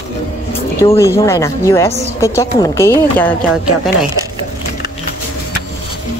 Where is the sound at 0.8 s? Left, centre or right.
Centre.